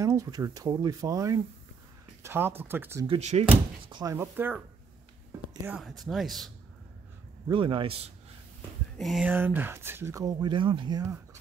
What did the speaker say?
Panels, which are totally fine. Top looks like it's in good shape. Let's climb up there. Yeah, it's nice. Really nice. And let's see, does it go all the way down? Yeah.